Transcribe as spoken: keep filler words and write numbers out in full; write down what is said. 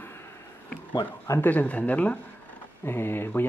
Bueno, antes de encenderla, eh, voy